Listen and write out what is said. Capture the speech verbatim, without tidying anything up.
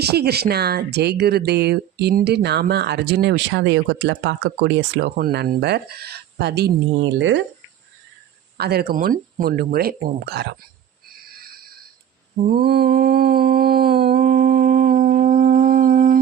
ஸ்ரீ கிருஷ்ணா, ஜெய் குருதேவ். இன்று நாம் அர்ஜுன விஷாத யோகத்தில் பார்க்கக்கூடிய ஸ்லோகம் நண்பர் பதினேழு. அதற்கு முன் மூன்று முறை ஓம்காரம். ஓம்.